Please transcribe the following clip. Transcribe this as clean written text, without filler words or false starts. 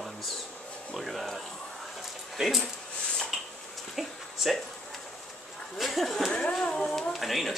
Look at that. Baby. Hey, sit. I know you know.